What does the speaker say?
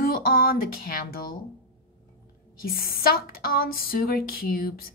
Blew on the candle. He sucked on sugar cubes.